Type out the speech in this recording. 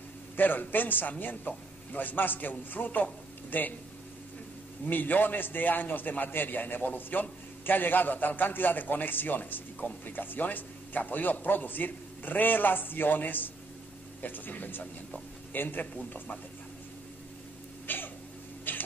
Pero el pensamiento no es más que un fruto de millones de años de materia en evolución que ha llegado a tal cantidad de conexiones y complicaciones que ha podido producir relaciones, esto es el pensamiento, entre puntos materiales.